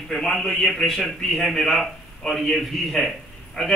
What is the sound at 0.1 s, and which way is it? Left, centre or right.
A man's voice, centre.